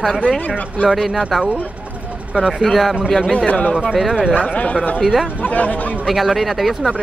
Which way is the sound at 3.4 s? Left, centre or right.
Left.